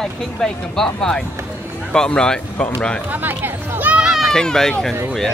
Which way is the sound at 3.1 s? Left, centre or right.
Right.